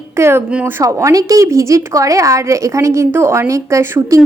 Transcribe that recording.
অনেকেই ভিজিট করে, আর এখানে কিন্তু অনেক শুটিং।